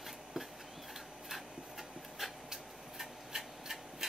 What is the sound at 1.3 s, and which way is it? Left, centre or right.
Rub, centre.